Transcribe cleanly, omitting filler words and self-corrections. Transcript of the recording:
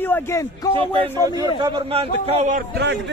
You again. Go away from here. Cameraman, the coward, drag.